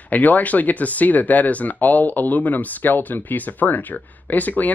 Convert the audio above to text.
And you'll actually get to see that that is an all aluminum skeleton piece of furniture. Basically